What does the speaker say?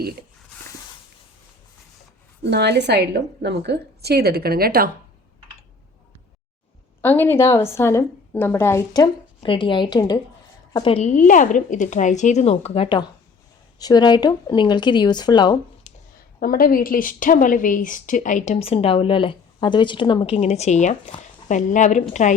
നാല് സൈഡിലും നമുക്ക് ചെയ്തെടുക്കണം കേട്ടോ. അങ്ങനെ ഇതാ അവസാനം നമ്മുടെ ഐറ്റം റെഡി ആയിട്ടുണ്ട്. അപ്പോൾ എല്ലാവരും ഇത് ട്രൈ ചെയ്ത് നോക്കുക കേട്ടോ. ഷുവറായിട്ടും നിങ്ങൾക്കിത് യൂസ്ഫുൾ ആവും. നമ്മുടെ വീട്ടിൽ ഇഷ്ടം പോലെ വേസ്റ്റ് ഐറ്റംസ് ഉണ്ടാവുമല്ലോ അല്ലേ? അത് വെച്ചിട്ട് നമുക്കിങ്ങനെ ചെയ്യാം. അപ്പോൾ എല്ലാവരും ട്രൈ.